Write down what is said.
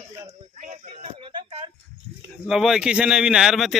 लो भाई, किसी ने भी नहर में।